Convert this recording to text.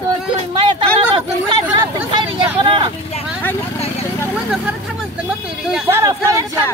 Twi maya ta twi khai twi khai riya borok. Borok.